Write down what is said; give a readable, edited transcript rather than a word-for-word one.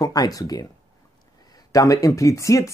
Einzugehen. Damit impliziert